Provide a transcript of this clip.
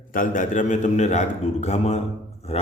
તાલ દાદરા મેં તમને રાગ દુર્ગામાં.